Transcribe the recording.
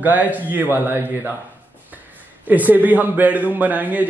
Guys ये वाला है, ये रहा, इसे भी हम बेडरूम बनाएंगे।